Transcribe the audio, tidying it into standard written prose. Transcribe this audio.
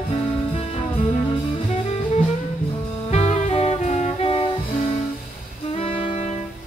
(no speech)